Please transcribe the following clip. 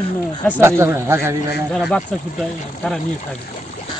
Hatchery, যারা বাচ্চা ফুটায় তারা নিয়ে থাকে।